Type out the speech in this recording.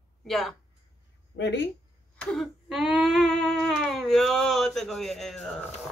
Ya. Ready? Yo tengo miedo.